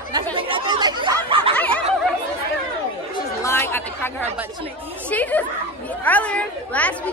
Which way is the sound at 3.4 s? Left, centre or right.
Centre.